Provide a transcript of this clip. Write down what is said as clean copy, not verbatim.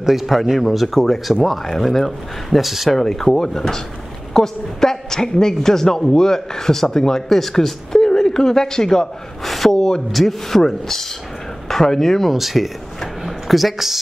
These pronumerals are called x and y. I mean, they're not necessarily coordinates. Of course, that technique does not work for something like this, because theoretically we've actually got four different pronumerals here. Because x